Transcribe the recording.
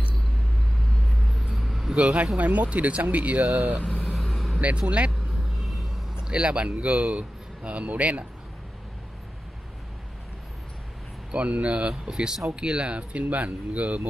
G 2021 thì được trang bị đèn full LED. Đây là bản G màu đen ạ. Còn ở phía sau kia là phiên bản G màu.